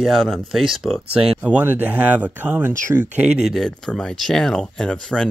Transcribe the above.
Out on Facebook saying I wanted to have a common true katydid for my channel, and a friend